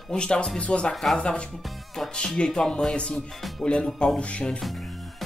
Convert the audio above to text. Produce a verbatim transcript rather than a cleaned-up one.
Onde estavam as pessoas da casa, tava tipo tua tia e tua mãe, assim, olhando o pau do Xande.